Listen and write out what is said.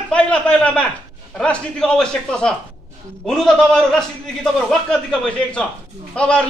पाइला पाइलामा राजनीतिको आवश्यकता छ। हुनु त तपाईँहरू राजनीतिदेखि तपाईँहरू वाक्क दिक्क भइसकेको छ। तपाईँहरू।